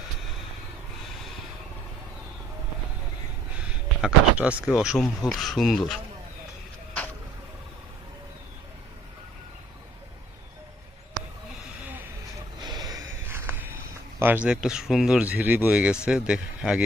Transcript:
আকাশটা আজকে অসম্ভব সুন্দর। পাশ দিয়ে একটা সুন্দর ঝিরি বয়ে গেছে, আগে।